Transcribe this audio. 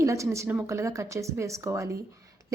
ఇలా చిన్న చిన్న ముక్కలుగా కట్ చేసి వేసుకోవాలి.